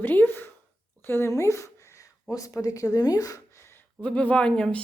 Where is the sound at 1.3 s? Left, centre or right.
Left.